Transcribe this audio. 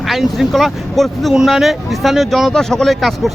আইন শৃঙ্খলা পরিস্থিতি উন্নয়নে স্থানীয় জনতা সকলেই কাজ করছে।